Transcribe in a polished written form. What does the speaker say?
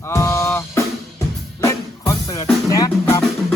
เล่นคอนเสิร์ตแจ๊สกับ